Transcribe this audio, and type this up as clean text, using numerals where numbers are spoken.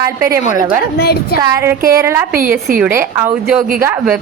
താല്പര്യമുള്ളവർ കേരള PSCയുടെ ഔദ്യോഗിക.